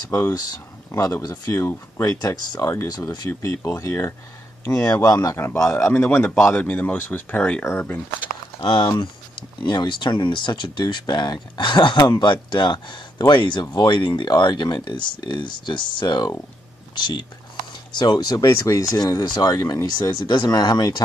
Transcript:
Suppose, well, there was a few, Greatex argues with a few people here. Yeah, well, I'm not going to bother. I mean, the one that bothered me the most was Perry Urban. You know, he's turned into such a douchebag. But the way he's avoiding the argument is just so cheap. So basically he's in this argument, and he says it doesn't matter how many times